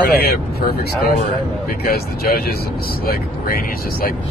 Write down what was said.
We're gonna get a perfect score because the judges, like, Rainey's just like,